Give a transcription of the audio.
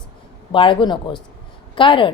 बाळगू नकोस, कारण.